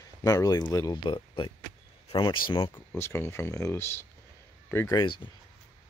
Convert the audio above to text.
Not really little, but like for how much smoke was coming from it, it was pretty crazy.